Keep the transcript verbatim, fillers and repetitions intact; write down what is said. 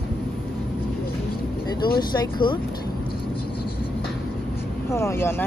It do it say cooked? Hold on, y'all.